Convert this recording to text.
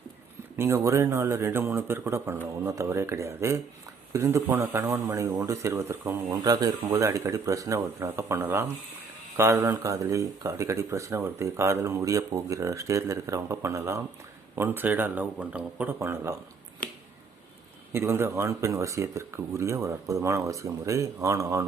நீங்கள் ஒரே நாளில் 2-3 பேர் கூட பண்ணலாம், ஒன்றும் தவறே கிடையாது. பிரிந்து போன கணவன் மனைவி ஒன்று சேர்வதற்கும், ஒன்றாக இருக்கும்போது அடிக்கடி பிரச்சனை வருதுனாக்கா பண்ணலாம். காதலன் காதலி அடிக்கடி பிரச்சனை வருது, காதல் முடிய போகிற ஸ்டேஜில் இருக்கிறவங்க பண்ணலாம். ஒன் சைடாக லவ் பண்ணுறவங்க கூட பண்ணலாம். இது வந்து ஆண் பெண் வசியத்திற்கு உரிய ஒரு அற்புதமான வசிய முறை. ஆண் ஆண்.